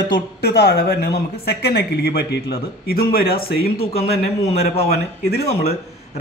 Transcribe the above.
തൊട്ട് താഴെ വരുന്നത് നമുക്ക് സെക്കൻഡ് നെക്കിലേക്ക് പറ്റിയിട്ടുള്ളത്. ഇതും വരിക സെയിം തൂക്കം തന്നെ 3.5 പവന്. ഇതിൽ നമ്മൾ